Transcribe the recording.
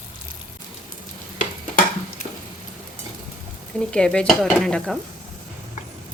ഇനി കാബേജ് തോരൻ ഉണ്ടാക്കാം.